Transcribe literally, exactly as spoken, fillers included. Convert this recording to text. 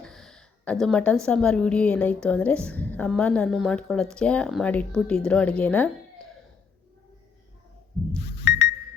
ಅದು mutton sambar video ಏನಾಯಿತು ಅಂದರೆ, ಅಮ್ಮ ನಾನು ಮಾಡ್ಕೊಳ್ಳೋದಕ್ಕೆ ಮಾಡಿಟ್ಬಿಟ್ಟಿದ್ರು ಅಡುಗೆನ.